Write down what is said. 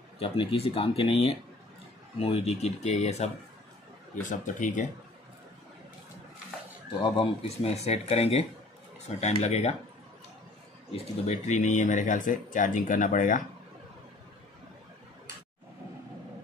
जो अपने किसी काम के नहीं है, मूवी टिकट के ये सब तो ठीक है। तो अब हम इसमें सेट करेंगे, इसमें टाइम लगेगा। इसकी तो बैटरी नहीं है मेरे ख्याल से, चार्जिंग करना पड़ेगा।